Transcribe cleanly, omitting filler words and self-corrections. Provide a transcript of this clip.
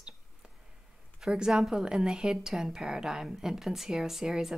For example, in the head turn paradigm, infants hear a series of